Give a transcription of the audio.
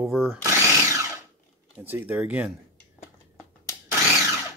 Over, and see there again.